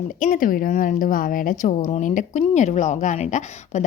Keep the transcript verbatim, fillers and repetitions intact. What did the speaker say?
ഇന്നത്തെ വീഡിയോ എന്ന് പറയുന്നത് വാവയുടെ ചോറൂണിന്റെ കുഞ്ഞൊരു വ്ളോഗാണ് കേട്ടോ. അപ്പോൾ.